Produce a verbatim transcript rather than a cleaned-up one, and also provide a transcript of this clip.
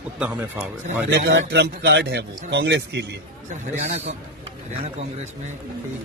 उतना हमें फायदा। कहा ट्रम्प कार्ड है वो कांग्रेस के लिए। सर, हरियाणा हरियाणा कांग्रेस में कई।